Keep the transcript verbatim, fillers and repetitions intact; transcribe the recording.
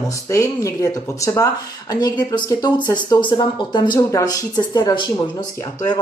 Mosty, někdy je to potřeba a někdy prostě tou cestou se vám otevřou další cesty a další možnosti a to je